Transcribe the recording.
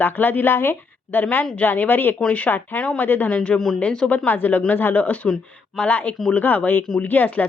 दाखला दिला आहे. दरम्यान जानेवारी 1998मध्ये धनंजय मुंडेंसोबत माझं लग्न झालं असून मला एक मुलगा व एक मुलगी असल्याचं.